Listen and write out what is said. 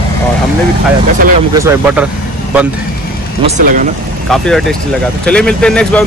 और हमने भी खाया। कैसा लगा मुकेश भाई बटर बंद? मस्त लगा ना, काफ़ी ज़्यादा टेस्टी लगा। तो चलिए मिलते हैं नेक्स्ट बार।